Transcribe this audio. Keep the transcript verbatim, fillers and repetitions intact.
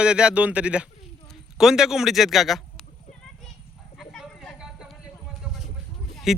द्या, द्या दोन तरी द्या. कोणत्या कोंबडीचे आहेत काका? ही?